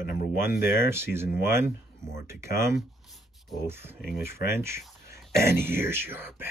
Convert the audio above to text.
Number 1 there, season 1, more to come, both English, French. And here's your